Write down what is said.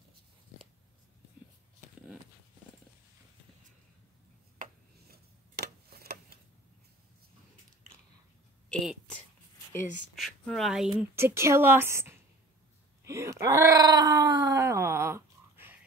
It is trying to kill us.